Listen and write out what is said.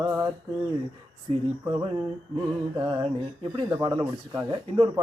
பார்த்து சிரிப்பவள் நீதானே. எப்படி இந்த பாடலை முடிச்சிருக்காங்க. இன்னொரு.